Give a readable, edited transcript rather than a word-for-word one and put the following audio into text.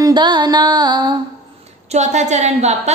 चौथा चरण वापस।